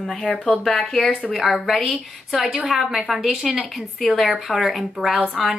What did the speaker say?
My hair pulled back here, so we are ready. So I do have my foundation, concealer, powder, and brows on.